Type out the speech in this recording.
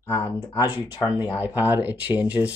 And as you turn the iPad, it changes.